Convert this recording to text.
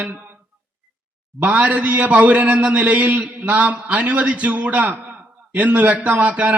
ഭാരതീയ പൗരനെന്ന നിലയിൽ നാം അനുവദിച്ചുകൂടാ എന്ന് വ്യക്തമാക്കാൻ.